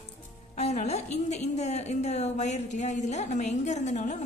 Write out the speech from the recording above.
அதனால் இந்த இந்த இந்த ஒயர் இருக்கு இல்லையா, இதில் நம்ம எங்கே இருந்தனாலும்.